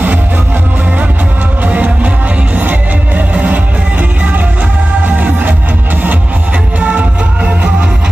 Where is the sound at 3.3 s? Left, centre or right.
Right.